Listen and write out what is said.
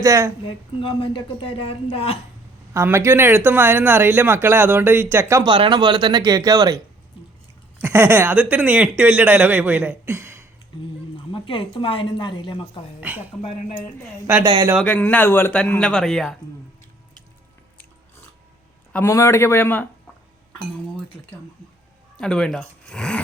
ലൈക്കും കമന്റൊക്കെ തരാറുണ്ടാ? അമ്മയ്ക്ക് പിന്നെ എഴുത്തും വായനൊന്നും അറിയില്ല മക്കളെ, അതുകൊണ്ട് ഈ ചെക്കൻ പറയണ പോലെ തന്നെ കേൾക്കുക പറയും. അത് ഇത്തിരി നീട്ടി വലിയ ഡയലോഗായി പോയില്ലേ? നമുക്ക് എഴുത്തും വായനൊന്നും അറിയില്ല മക്കളെ, ചെക്കൻ പറയണ. ആ ഡയലോഗ് എങ്ങനെ അതുപോലെ തന്നെ പറയുക. അമ്മൂമ്മ എവിടേക്കാ പോയമ്മ? അമ്മമ്മ വീട്ടിലേക്ക്. അമ്മമ്മ അങ്ങോട്ട് പോയിണ്ടോ?